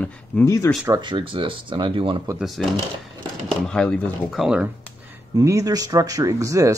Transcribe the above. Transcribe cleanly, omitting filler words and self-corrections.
Neither structure exists, and I do want to put this in some highly visible color. Neither structure exists.